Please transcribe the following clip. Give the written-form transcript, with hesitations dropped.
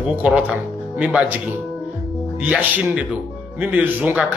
Dugu kɔrɔ tan min b'a jigin, Yashin de don min bɛ zon ka.